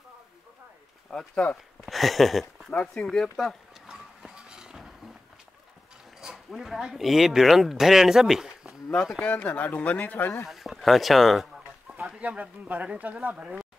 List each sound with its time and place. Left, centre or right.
1.1 s speech: centre
1.9 s a sound: centre
2.7 s speech: centre
3.1 s a sound: centre
3.8 s a sound: centre
6.2 s speech: centre
9.2 s speech: left
10.4 s speech: centre
12.2 s speech: centre